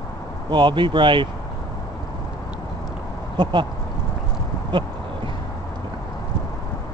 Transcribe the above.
Well, I'll be brave.